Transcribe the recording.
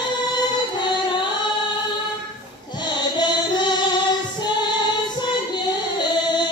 መከራ ተደመሰሰልን።